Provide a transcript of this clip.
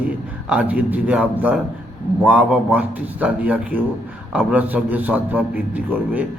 আজকের দিনে আপনার মা বা মাতৃস্থানীয় কেউ আপনার সঙ্গে সদ্ভাব বৃদ্ধি করবে।